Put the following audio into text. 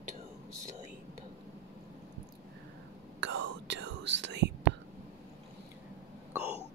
To sleep. Go to sleep. Go.